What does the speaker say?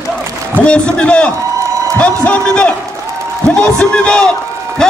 고맙습니다. 감사합니다. 고맙습니다.